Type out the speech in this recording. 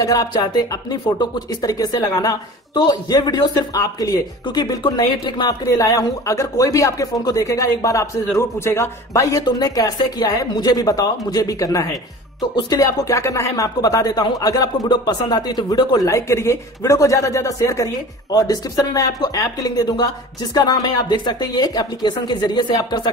अगर आप चाहते अपनी फोटो कुछ इस तरीके से लगाना तो ये वीडियो सिर्फ आपके लिए, क्योंकि बिल्कुल नई ट्रिक मैं आपके लिए लाया हूं। अगर कोई भी आपके फोन को देखेगा एक बार आपसे जरूर पूछेगा, भाई ये तुमने कैसे किया है, मुझे भी बताओ, मुझे भी करना है। तो उसके लिए आपको क्या करना है मैं आपको बता देता हूं। अगर आपको वीडियो पसंद आती है तो वीडियो को लाइक करिए, वीडियो को ज्यादा से ज्यादा शेयर करिए और डिस्क्रिप्शन में मैं आपको ऐप की लिंक दे दूंगा जिसका नाम है, आप देख सकते हैं, ये एक एप्लीकेशन के जरिए से आप कर सकते।